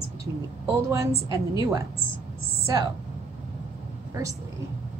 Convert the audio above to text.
Between the old ones and the new ones. So, firstly,